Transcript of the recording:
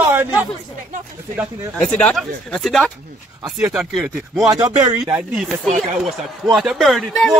You see that in there? You see that? You see that? I see it and create it. I want to bury that deepest part of the ocean. I want to burn it. I